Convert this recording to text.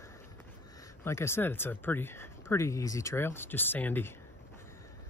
Like I said, it's a pretty easy trail. It's just sandy.